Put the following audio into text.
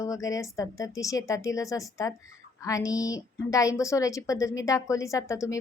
वगैरे असतात तर ती शेतातीलच असतात. आणि डाळिंब सोलायची पद्धत मी दाखवलीच आता तुम्ही.